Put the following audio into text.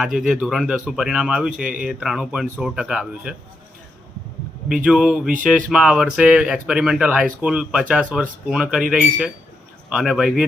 આજે જે ધોરણ 10નું પરિણામ આવ્યું છે એ 93.16% આવ્યું છે. બીજું વિશેષમાં આ વર્ષે experimental high school 50 વર્ષ પૂર્ણ કરી રહી છે અને વૈવિધ્ય.